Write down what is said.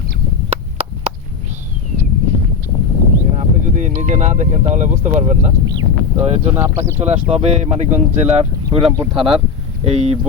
আপনি যদি নিজে না দেখেন তাহলে বুঝতে পারবেন না। তো এর জন্য আপনাকে চলে আসতে হবে মানিকগঞ্জ জেলার হরিরামপুর থানার এই।